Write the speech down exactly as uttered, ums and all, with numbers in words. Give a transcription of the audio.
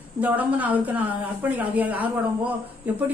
இந்த உடம்பு நான் அவருக்கு நான் அர்ப்பணிக்க, அது யார் உடம்போ எப்படி.